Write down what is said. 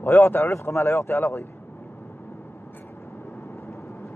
ويعطي على الرفق ما لا يعطي على غيره.